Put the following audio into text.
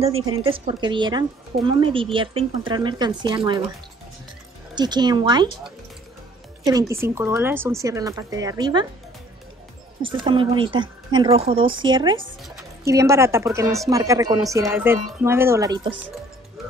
Diferentes porque vieran cómo me divierte encontrar mercancía nueva. DKNY de $25, un cierre en la parte de arriba. Esta está muy bonita. En rojo, dos cierres. Y bien barata porque no es marca reconocida, es de 9 dolaritos.